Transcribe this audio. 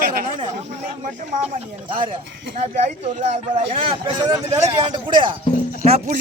நானு. இன்னைக்கு மட்டும் மாமா நீ எனக்கு. யாரு? நான் இப்படி அழுத்து வரல, அது போல. ஏன் பேசாத, அந்த விளக்கு என்கிட்ட கொடு, நான் புடிச்சு.